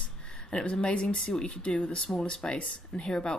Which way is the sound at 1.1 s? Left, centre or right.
Left.